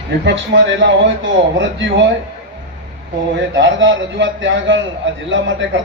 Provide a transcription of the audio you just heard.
વિપક્ષમાં રહેલા હોય તો અમરતજી હોય તો એ ધારદાર રજૂઆત ત્યાં આગળ આ જિલ્લા માટે.